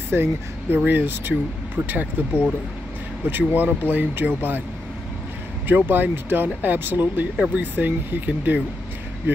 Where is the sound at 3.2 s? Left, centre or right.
Right.